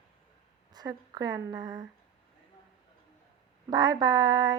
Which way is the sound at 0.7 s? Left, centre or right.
Centre.